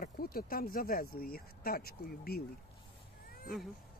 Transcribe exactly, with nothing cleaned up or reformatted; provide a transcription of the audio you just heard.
То там завезли їх тачкою білі. Угу.